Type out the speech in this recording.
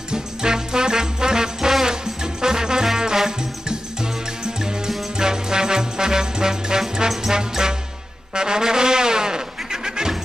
(no speech)